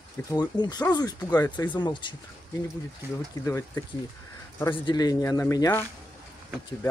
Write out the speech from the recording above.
И твой ум сразу испугается и замолчит. И не будет тебе выкидывать такие разделения на меня и тебя.